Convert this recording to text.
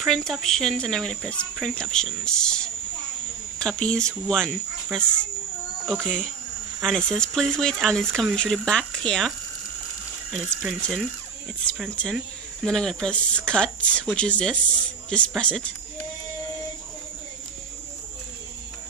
Print options, and I'm going to press print options. Copies 1. Press OK. And it says please wait, and it's coming through the back here. And it's printing. It's printing. And then I'm going to press cut, which is this. Just press it.